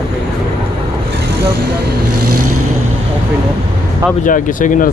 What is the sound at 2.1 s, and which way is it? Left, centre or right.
Vehicle, right.